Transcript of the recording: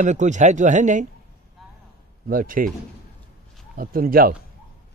में कुछ है तो है नहीं, बस ठीक, अब तुम जाओ।